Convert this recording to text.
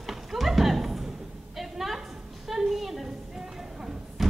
Go with us. If not, shun me and I will spare your hearts.